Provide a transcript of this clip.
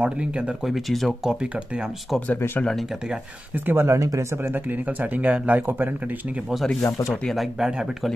Modelling के अंदर कोई भी चीज़ कॉपी करते हैं हम, इसको ऑब्जर्वेशनल लर्निंग कहते हैं। इसके बाद learning principle in the clinical setting है, like operant conditioning के बहुत सारी एग्जांपल्स होती है, like bad habit को।